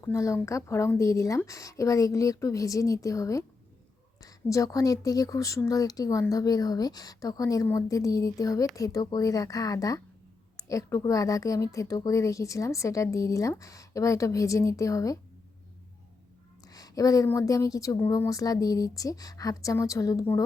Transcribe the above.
শুকনো লঙ্কা ফোড়ন দিয়ে দিলাম। এবার এগুলি একটু ভেজে নিতে হবে। যখন এর থেকে খুব সুন্দর একটি গন্ধ বের হবে তখন এর মধ্যে দিয়ে দিতে হবে থেতো করে রাখা আদা। এক টুকরো আদাকে আমি থেতো করে রেখেছিলাম, সেটা দিয়ে দিলাম। এবার এটা ভেজে নিতে হবে। এবার এর মধ্যে আমি কিছু গুঁড়ো মশলা দিয়ে দিচ্ছি, হাফ চামচ হলুদ গুঁড়ো।